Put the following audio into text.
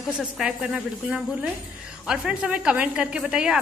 को सब्सक्राइब करना बिल्कुल ना भूलें। और फ्रेंड्स हमें कमेंट करके बताइए।